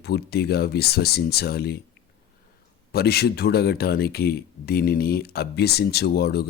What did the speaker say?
పూర్తిగా విశ్వసించాలి. పరిశుద్ధుడగటానికి దీనిని అభ్యసించువాడుగా.